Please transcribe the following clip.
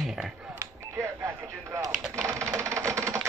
Here. Care package inbound.